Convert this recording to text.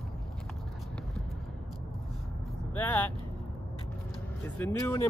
So that is the new and